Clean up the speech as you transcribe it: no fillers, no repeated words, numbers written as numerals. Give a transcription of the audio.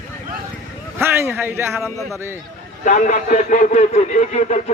High high রে হারামজাদা রে। চান্দার বল পেয়েছেন, এগিয়ে যাচ্ছে।